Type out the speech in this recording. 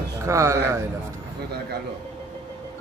Καλά είναι αυτό. Αυτό ήταν καλό.